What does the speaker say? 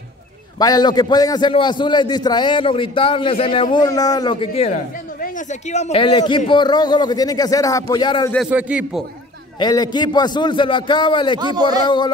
Vaya, lo que pueden hacer los azules es distraerlo, gritarle, hacerle burla, lo que quieran. El equipo rojo lo que tiene que hacer es apoyar al de su equipo. El equipo azul se lo acaba, el equipo rojo lo